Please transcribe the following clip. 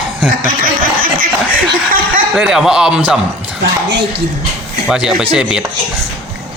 เลยได้เอามาออมซ้ำ ปลาใหญ่กิน ว่าสิเอาไปเซเบ็ด